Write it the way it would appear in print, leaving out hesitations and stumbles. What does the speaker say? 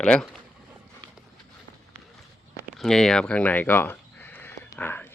แล้ว นี่ครับข้างในก็